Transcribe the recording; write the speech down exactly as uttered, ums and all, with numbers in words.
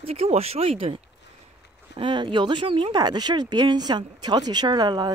就给我说一顿。呃，有的时候明摆的事儿，别人想挑起事儿来了。